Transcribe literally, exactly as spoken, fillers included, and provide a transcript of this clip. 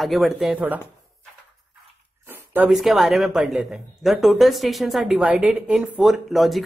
आगे बढ़ते हैं थोड़ा, तो अब इसके बारे में पढ़ लेते हैं। The total stations are divided in four logical.